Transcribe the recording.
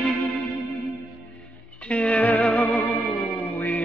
Till we